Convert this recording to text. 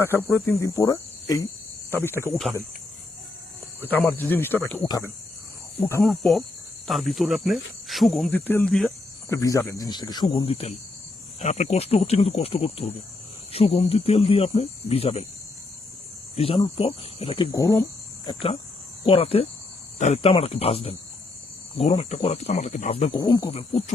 রাখার পরে 3 দিন পরে এই তাবিজটাকে উঠাবেন, ওই তামার যে জিনিসটা তাকে উঠাবেন। উঠানোর পর তার ভিতরে আপনি সুগন্ধি তেল দিয়ে আপনি ভিজাবেন জিনিসটাকে। সুগন্ধি তেল, হ্যাঁ আপনার কষ্ট হচ্ছে কিন্তু কষ্ট করতে হবে। সুগন্ধি তেল দিয়ে আপনি ভিজাবেন। ভিজানোর পর এটাকে গরম একটা কড়াতে তাহলে তামাটাকে ভাজবেন। গরম একটা কড়াতে তামাটাকে ভাজবেন, গরম করবেন প্রচুর।